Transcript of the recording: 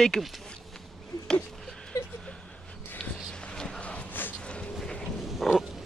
Jacob.